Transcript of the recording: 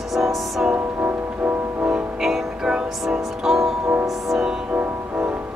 Is also. Amy Gross is also.